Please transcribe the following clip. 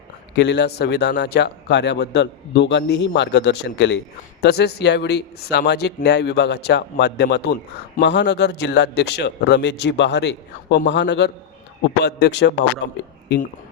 केलेल्या संविधानाच्या कार्याबद्दल दोघांनीही मार्गदर्शन केले. तसेच यावेळी सामाजिक न्याय विभागाच्या माध्यमातून महानगर जिल्हाध्यक्ष रमेशजी बहारे व महानगर उपाध्यक्ष भाऊराव.